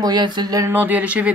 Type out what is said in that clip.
Voy a encender no diye.